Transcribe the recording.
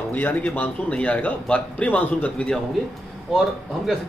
होंगी, यानी कि मानसून नहीं आएगा, प्री मानसून गतिविधियां होंगी। और हम कह सकते